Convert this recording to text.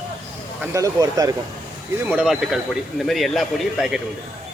அந்த அளவுக்கு ஒர்த்தாக இருக்கும். இது முடவாட்டுக்கால் பொடி. இந்த மாதிரி எல்லா பொடியும் பேக்கெட் உண்டு.